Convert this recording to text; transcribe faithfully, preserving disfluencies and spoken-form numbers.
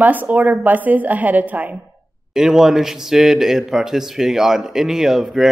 Must order buses ahead of time. Anyone interested in participating on any of Grand